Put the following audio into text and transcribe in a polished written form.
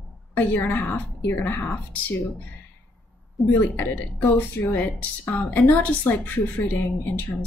A year and a half to really edit it, go through it, and not just like proofreading in terms